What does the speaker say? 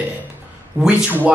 App, which